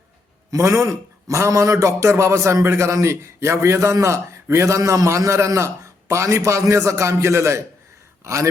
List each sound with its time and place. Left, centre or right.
0.5 s a man's voice: right